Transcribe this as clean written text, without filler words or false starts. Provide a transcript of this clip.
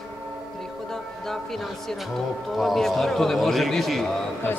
Prihoda da finansira to. To vam je prvo. Startu ne može ništa, a